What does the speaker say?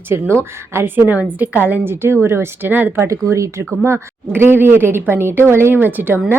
வச்சிடணும். அரிசியை நான் வந்துட்டு களைஞ்சிட்டு ஊற வச்சுட்டேன்னா அது பாட்டுக்கு ஊறிட்டு இருக்குமா. கிரேவியை ரெடி பண்ணிவிட்டு ஒலையும் வச்சுட்டோம்னா.